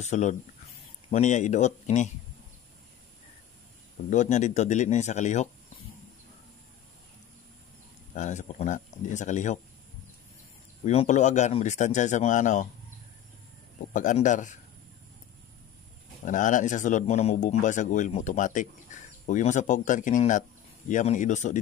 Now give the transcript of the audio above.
Sulod mo niya iduot ini. Pagduot niya dito, dili na sa kalihok. Ana sa porma di sa kalihok. Kung yung paluagan, mo distansya sa mga ano, pag andar, ana ni sa sulod mo na mobomba sa oil mo automatic. Kung imo sa pugtan kining nut, iya man iduso.